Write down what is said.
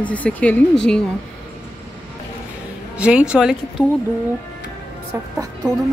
Esse aqui é lindinho, ó. Gente, olha que tudo. Só que tá tudo.